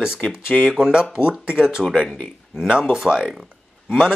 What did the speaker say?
Skip చేయకుండా పూర్తిగా చూడండి. నంబర్ 5. మన